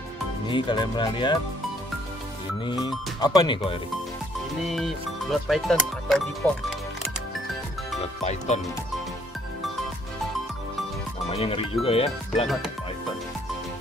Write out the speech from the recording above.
Ini kalian pernah lihat? Ini apa nih Ko Erik? Ini blood python atau dipong. Blood python. Namanya ngeri juga ya, blood python.